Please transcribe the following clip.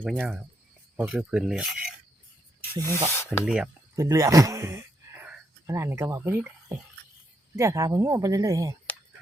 บ่ยาวหรอกบ่คือพื้นเรียบ คือมันก็ พื้นเรียบ เป็นเรื่อง ขนาดนี้ก็บอกไปเรื่อยๆเดี๋ยวขาผมง่วงไปเรื่อยๆแฮะ